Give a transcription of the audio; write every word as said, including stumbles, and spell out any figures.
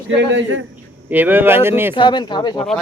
এইভাবে বাইন্ধে নিয়েছেন। খাবেন, খাবে সারা।